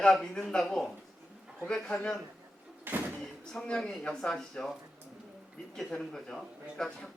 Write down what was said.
내가 믿는다고 고백하면 이 성령이 역사하시죠. 믿게 되는 거죠. 그러니까.